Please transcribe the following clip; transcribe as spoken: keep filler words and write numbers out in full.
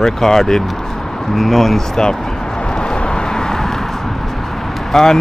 Recording non-stop. And